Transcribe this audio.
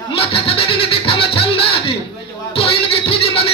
Ma kata bed ni dhi kama chal nadi, to in gi tiji mane.